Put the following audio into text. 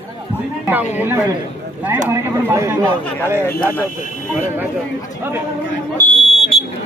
Time குறைக்கப்படும்.